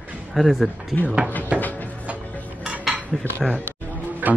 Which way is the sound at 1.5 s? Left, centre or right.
Right.